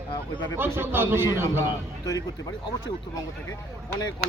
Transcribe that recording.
ওইভাবে প্রশিক্ষণ দিয়ে আমরা তৈরি করতে পারি, অবশ্যই উত্তরবঙ্গ থেকে অনেক।